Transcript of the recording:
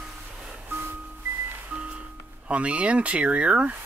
On the interior,